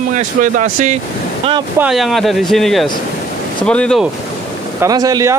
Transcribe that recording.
Mengeksploitasi apa yang ada di sini guys. Seperti itu. Karena saya lihat.